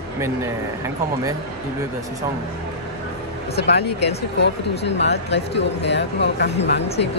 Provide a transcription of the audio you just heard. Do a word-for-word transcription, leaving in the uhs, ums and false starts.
Men øh, han kommer med i løbet af sæsonen. Og så bare lige ganske kort, for du er sådan en meget driftig ung lærer. Du har jo gang i mange ting. Du